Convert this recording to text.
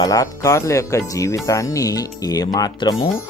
బలాత్కారుల యొక్క జీవితాన్ని ఏమాత్రము.